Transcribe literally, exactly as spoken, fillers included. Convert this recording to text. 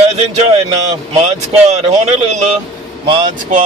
Guys enjoy now. Mod Squad, Honolulu. Mod Squad.